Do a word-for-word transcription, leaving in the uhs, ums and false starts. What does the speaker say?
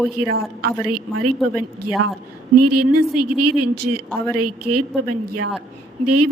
போகிறார்? அவரை மறிப்பவன் யார்? நீர் என்ன செய்கிறீர் என்று அவரை கேட்பவன் யார்? தேவ.